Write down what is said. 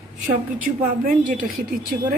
সব কিছু পাবেন যেটা খেতে ইচ্ছে করে।